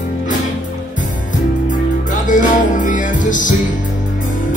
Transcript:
Got the only empty seat.